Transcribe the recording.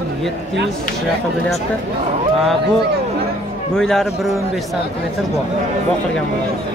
700 shunaqa bo'lyapti. Bu bo'ylari 1.15 santimetr bor. Boqilgan bo'ladi.